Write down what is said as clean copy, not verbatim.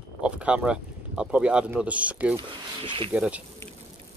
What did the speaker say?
Off camera, I'll probably add another scoop just to get it.